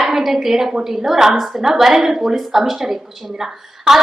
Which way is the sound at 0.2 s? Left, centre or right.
Centre.